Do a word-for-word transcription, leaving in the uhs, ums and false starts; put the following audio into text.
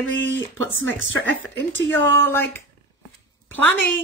Maybe put some extra effort into your like planning.